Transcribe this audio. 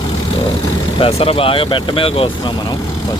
పెసర బాగా బెట్ట మీద కోస్తున్నాం మనం.